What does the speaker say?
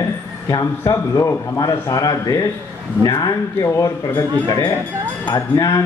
कि हम सब लोग, हमारा सारा देश ज्ञान के ओर प्रगति करे, अज्ञान।